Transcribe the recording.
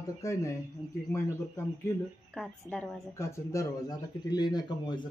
आता काय नाही, आणखी एक महिनाभर काम केलं. काच दरवाजा. काचन दरवाजा. आता किती लय नाही कमवायचं.